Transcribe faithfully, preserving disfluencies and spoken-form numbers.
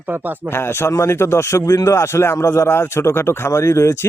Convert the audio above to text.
পাঁচ মাস। হ্যাঁ, সম্মানিত দর্শকবৃন্দ, আসলে আমরা যারা ছোটখাটো খামারি রয়েছি।